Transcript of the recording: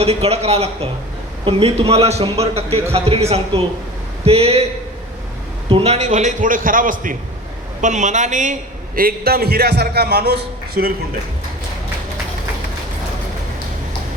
कधी कडक राहावं लागतं, पण मी तुम्हाला 100% खात्रीने सांगतो, ते तोंडाने भले थोडे खराब असतील, पण मनाने एकदम हिऱ्यासारखा माणूस सुनील फुंडे.